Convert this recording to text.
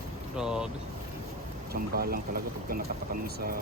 Grabe. Tsamba lang talaga pagka nakatakan mo sa.